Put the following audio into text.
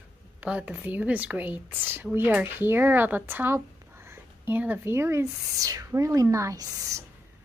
But the view is great. We are here at the top and the view is really nice.